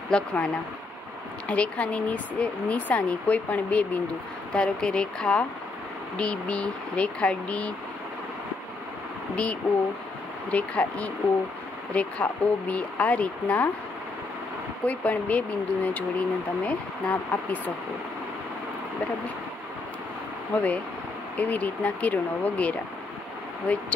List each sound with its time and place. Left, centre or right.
0.1 s speech: centre
1.5 s speech: centre
4.5 s speech: centre
9.3 s speech: centre
14.9 s speech: left
20.5 s speech: centre